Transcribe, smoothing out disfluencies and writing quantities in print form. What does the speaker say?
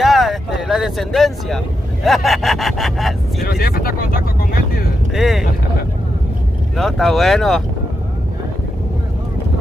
Ya, la descendencia. Pero siempre está en contacto con él, dice. Sí. No, está bueno.